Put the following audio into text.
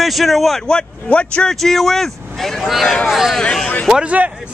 Mission or what? What church are you with? What is it?